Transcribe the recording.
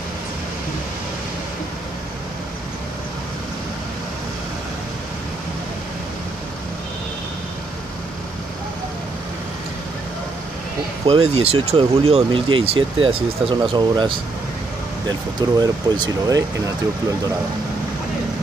Jueves 18 de julio de 2017, así estas son las obras del futuro Aeropuerto Siloé en el antiguo Club El Dorado.